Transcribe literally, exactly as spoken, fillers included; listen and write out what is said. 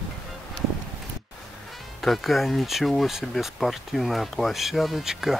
Такая ничего себе спортивная площадочка.